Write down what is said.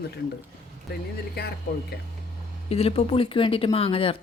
വന്നിട്ടുണ്ട്. ഇനി ഇതിലേക്ക് അരപ്പൊഴിക്കാം. ഇതിലിപ്പോൾ പുളിക്ക് വേണ്ടിയിട്ട് മാങ്ങ ചേർത്ത്.